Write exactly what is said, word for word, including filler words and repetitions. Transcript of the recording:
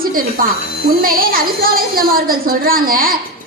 இருப்பான். உண்மையிலே நபி ஸல்லல்லாஹு அலைஹி வஸல்லம் அவர்கள் சொல்றாங்க.